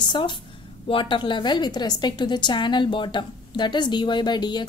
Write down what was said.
Of water level with respect to the channel bottom, that is dy by dx.